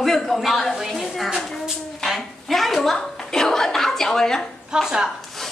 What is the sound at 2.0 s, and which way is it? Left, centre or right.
Chuckle, centre.